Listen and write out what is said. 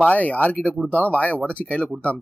வாயை யார்கிட்ட கொடுத்தாலும் வாயை உடச்சி கையில கொடுத்தா.